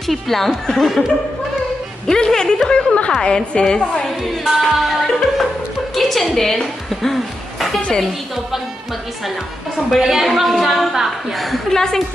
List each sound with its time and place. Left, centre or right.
0.0 s a woman's voice: centre
2.0 s speech: centre
2.7 s a woman's voice: left
4.6 s a woman's voice: centre
9.9 s a woman's voice: centre
11.7 s speech: centre